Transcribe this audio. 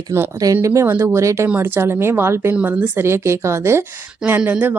ரெண்டுமே வந்து ஒரே டைம் அடித்தாலுமே வால்பேன் மருந்து சரியாக கேட்காது. அண்ட் வந்து.